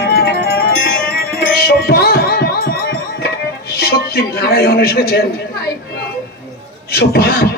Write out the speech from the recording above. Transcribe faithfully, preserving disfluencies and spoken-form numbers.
সোপা, সত্যি নারায়ণ এসেছেন। সোপা।